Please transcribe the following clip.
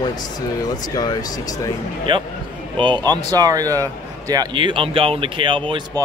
Points to, let's go 16. Yep. Well, I'm sorry to doubt you. I'm going to Cowboys by